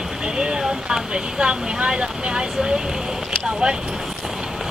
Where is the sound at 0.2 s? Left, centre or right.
Right.